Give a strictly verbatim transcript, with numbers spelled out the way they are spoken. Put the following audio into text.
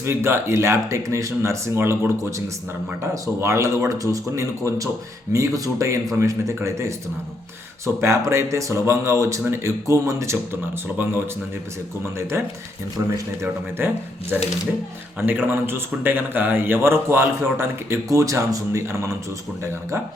స్పెసిఫిక్గా ఈ lab technician, nursing వాళ్ళకు కూడా కోచింగ్ ఇస్తున్నారనమాట. సో వాళ్ళది కూడా చూసుకుని నేను కొంచెం మీకు సూట్ అయ్యే ఇన్ఫర్మేషన్ అయితే ఇక్కడైతే ఇస్తున్నాను. సో పేపర్ అయితే సులభంగా వచ్చిందని ఎక్కువ మంది చెప్తున్నారు. సులభంగా వచ్చిందని చెప్పేసి ఎక్కువ మంది అయితే ఇన్ఫర్మేషన్ అయితే ఇవ్వడం అయితే జరిగింది. అండ్ ఇక్కడ మనం చూసుకుంటే కనుక, ఎవరు క్వాలిఫై అవ్వడానికి ఎక్కువ ఛాన్స్ ఉంది అని మనం చూసుకుంటే కనుక.